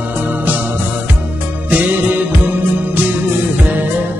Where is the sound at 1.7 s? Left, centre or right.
Right.